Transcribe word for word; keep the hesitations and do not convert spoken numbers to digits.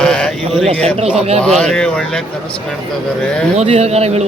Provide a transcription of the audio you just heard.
ಇವರಿಗೆ ಸೆಂಟ್ರಲ್ ಸರ್ಕಾರ. ಭಾರಿ ಒಳ್ಳೆ ಕನಸು ಕಾಣ್ತಾ ಇದಾರೆ. ಮೋದಿ ಸರ್ಕಾರ.